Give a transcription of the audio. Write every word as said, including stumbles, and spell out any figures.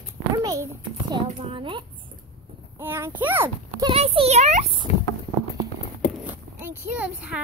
Mermaid tails on it. And Caleb, can I see yours? And Caleb's has.